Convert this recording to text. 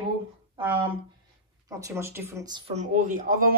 Not too much difference from all the other